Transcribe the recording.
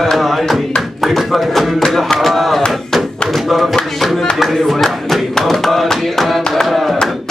عيني تكفك بالحال والطرف الشمتي ولحني ما بقالي أمان.